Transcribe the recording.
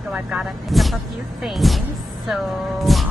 So I've got to pick up a few things, so